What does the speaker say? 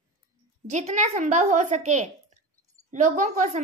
जितना संभव हो सके लोगों को।